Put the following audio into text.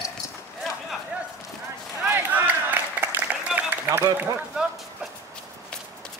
Number 4.